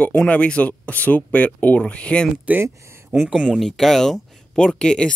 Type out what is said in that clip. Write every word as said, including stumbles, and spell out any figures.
Un aviso súper urgente, un comunicado, porque